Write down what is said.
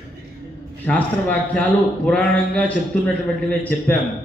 శాస్త్రవాక్యాలు పురాణంగా చెప్తున్నటువంటివే చెప్పాము.